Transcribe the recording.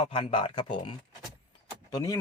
9,000 บาทครับผม ตัวนี้